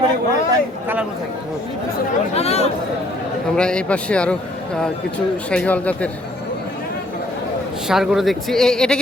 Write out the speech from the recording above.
আমরা এই পাশে আরো কিছু শাহিওয়াল জাতের ষাঁড় গরু দেখছি। এটা কি?